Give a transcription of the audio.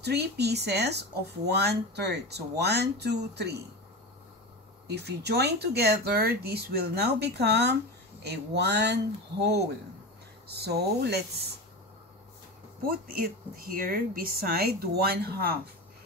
Three pieces of 1/3. So 1, 2, 3. If you join together, this will now become a one whole. So let's put it here beside 1/2.